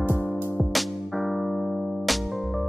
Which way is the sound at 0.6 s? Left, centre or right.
Centre.